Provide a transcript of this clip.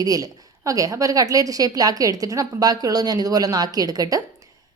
രീതിയിൽ. ഓക്കെ, അപ്പോൾ ഒരു കട്ട്ലേറ്റ് ഷേപ്പിലാക്കി എടുത്തിട്ടുണ്ട്. അപ്പം ബാക്കിയുള്ളത് ഞാൻ ഇതുപോലെ ഒന്ന് ആക്കി എടുക്കട്ടെ.